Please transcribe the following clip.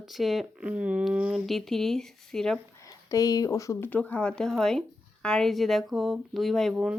হচ্ছে D3 syrup. তো এই ওষুধ দুটো খাওয়াতে হয়। আর এই যে দেখো দুই ভাই বোন।